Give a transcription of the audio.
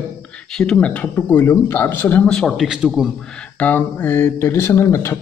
সেইটো মেথডটো কৈ ল'ম, তাৰপিছতহে মই শ্বৰ্ট ট্ৰিক্সটো ক'ম, কাৰণ এই ট্ৰেডিশ্যনেল মেথড।